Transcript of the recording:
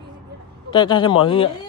တၢ်မၤ